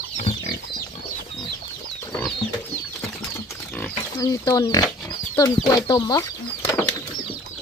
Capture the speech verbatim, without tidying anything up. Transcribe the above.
อันนี้ต้น ต้นกล้วยต้มบ่?